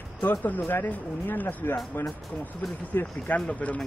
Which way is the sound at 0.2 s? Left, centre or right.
Left.